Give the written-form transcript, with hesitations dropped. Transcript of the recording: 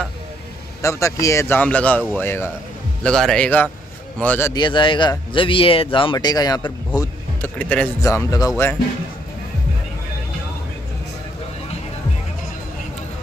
तब तक ये जाम लगा हुआ लगा रहेगा, मुआवजा दिया जाएगा। जब ये जाम हटेगा, यहाँ पर बहुत तकड़ी तरह से जाम लगा हुआ है।